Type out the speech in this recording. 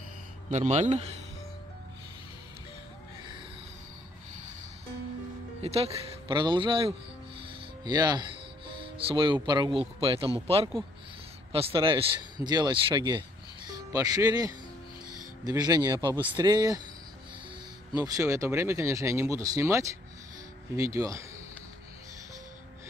Нормально. Итак, продолжаю я свою прогулку по этому парку. Постараюсь делать шаги пошире, движение побыстрее. Но все это время, конечно, я не буду снимать видео.